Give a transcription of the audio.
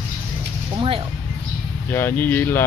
Cũng hơi. Giờ như vậy là.